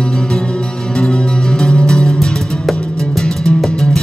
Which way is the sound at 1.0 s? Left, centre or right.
Centre.